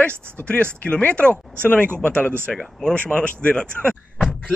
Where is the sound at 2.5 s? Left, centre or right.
Centre.